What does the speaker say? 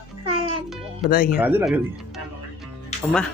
बधाइयां। खाजे लग दी। अम्मा।